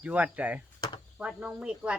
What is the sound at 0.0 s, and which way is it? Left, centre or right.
Speech, centre.